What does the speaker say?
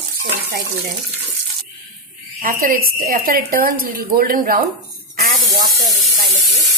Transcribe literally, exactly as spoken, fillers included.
So fry till then. After it's after it turns little golden brown, add water little by little.